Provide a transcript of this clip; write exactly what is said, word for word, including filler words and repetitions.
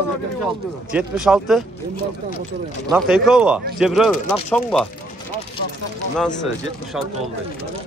Жетимиш алты. Наркы экөөбү же бирөө? Наркы чоңбу? Мынанысы жетимиш алты болду.